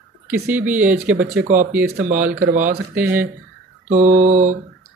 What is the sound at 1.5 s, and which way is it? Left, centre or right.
Mantra, right.